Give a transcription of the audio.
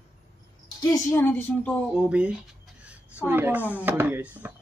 কেচি আনি দিছোং তোক। অ' বে, চৰি গাইছ, চৰি গাইছ।